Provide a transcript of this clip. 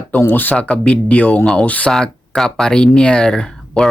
Atong usa ka video nga usa ka foreigner or.